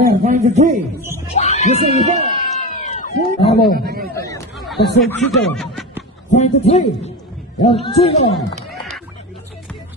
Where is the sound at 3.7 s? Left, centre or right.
Right.